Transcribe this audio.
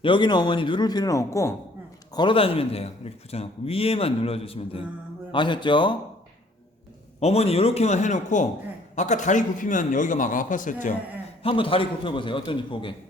여기는 어머니 누를 필요는 없고 걸어 다니면 돼요. 이렇게 붙여놓고 위에만 눌러주시면 돼요. 아셨죠? 어머니 이렇게만 해놓고 아까 다리 굽히면 여기가 막 아팠었죠? 네. 한번 다리 굽혀보세요. 어떤지 보게.